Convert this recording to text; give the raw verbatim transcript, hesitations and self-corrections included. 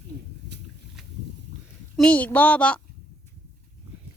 มีอีกบ่บ่?